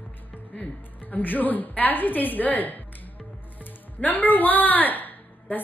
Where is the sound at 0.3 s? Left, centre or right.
Left.